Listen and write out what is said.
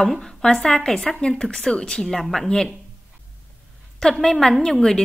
Hóa ra kẻ sát nhân thực sự chỉ là mạng nhện. Thật may mắn nhiều người đến.